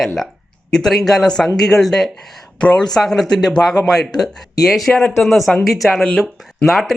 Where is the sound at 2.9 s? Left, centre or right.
Centre.